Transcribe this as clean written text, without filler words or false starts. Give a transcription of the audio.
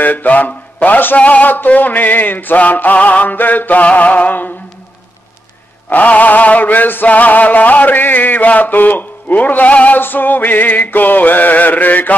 Pasatu nintzan handetan. Albezala arribatu Urdazubiko erreka.